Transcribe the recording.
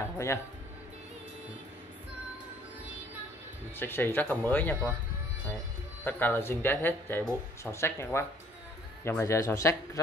Thôi nha. Sexy rất là mới nha các bác. Đấy, tất cả là zin đét hết, chạy bộ sò sách nha các bác. Dòng này chạy sò sách.